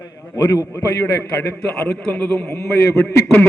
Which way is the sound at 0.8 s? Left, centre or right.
Left.